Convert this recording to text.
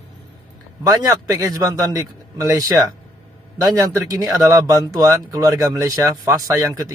Banyak pakej bantuan di Malaysia. Dan yang terkini adalah bantuan keluarga Malaysia fasa yang ketiga.